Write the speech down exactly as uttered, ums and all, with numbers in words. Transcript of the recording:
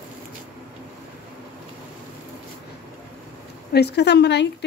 और इसके साथ हम बनाएंगे।